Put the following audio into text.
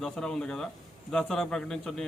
దసరా ఉంది కదా, దసరా ప్రకటించని.